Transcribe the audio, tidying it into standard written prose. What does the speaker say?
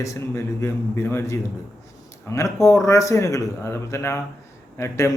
സിനിമയിൽ ഗംഭീരമായിട്ട് ചെയ്തിട്ടുണ്ട്. അങ്ങനെ കുറേ സീനുകൾ. അതേപോലെ തന്നെ ആ.